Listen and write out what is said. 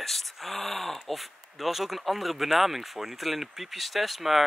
Of er was ook een andere benaming voor. Niet alleen de piepjestest, maar...